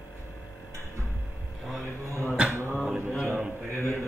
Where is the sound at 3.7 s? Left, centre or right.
Left.